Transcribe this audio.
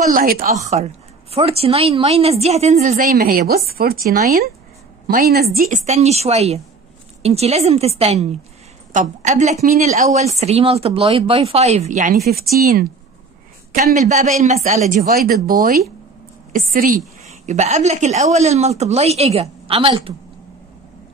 اللي هيتأخر. 49 minus دي هتنزل زي ما هي. بص، 49 minus دي، استني شوية، انت لازم تستني. طب قبلك مين الأول؟ 3 multiplied by 5 يعني 15. كمل بقى باقي المسألة، divided by 3. يبقى قبلك الأول ال multiply اجا عملته.